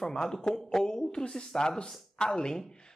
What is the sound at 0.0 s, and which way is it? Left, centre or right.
Speech, centre.